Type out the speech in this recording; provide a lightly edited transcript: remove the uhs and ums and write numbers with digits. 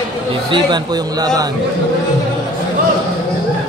Bibiban po yung laban.